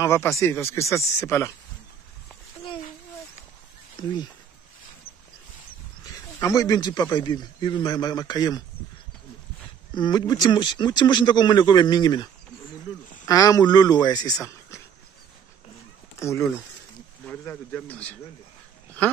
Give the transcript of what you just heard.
On va passer parce que ça, c'est pas là. Oui. Ambo ibi nti papa ibi ma kayemo. Muti moshi ntoko mwene ko mingi mina. Ah, mulolo, ouais, c'est ça. Mulolo.